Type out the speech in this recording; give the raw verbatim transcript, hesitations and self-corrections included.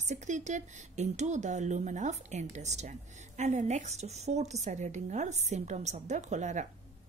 Secreted into the lumen of intestine. And the next fourth side heading are symptoms of the cholera.